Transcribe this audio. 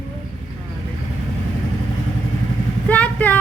Tata.